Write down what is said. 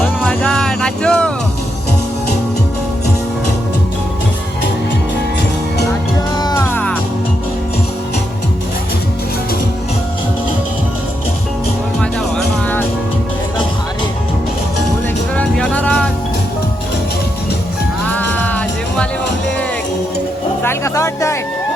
मजा आहे, नाचू नाचू. फुल मजा भावानो आज, एकदम भारी. फुल एक्सपिरियन्स घेणार आज. हा जिमवाली पब्लिक. स्टाईल कसा वाटतंय?